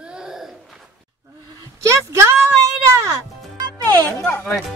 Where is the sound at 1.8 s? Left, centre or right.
Right.